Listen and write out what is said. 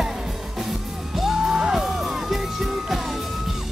Get you back.